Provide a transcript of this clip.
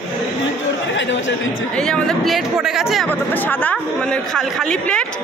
এই যে আমাদের প্লেট পড়ে গেছে আপাতত সাদা, মানে খালি প্লেট।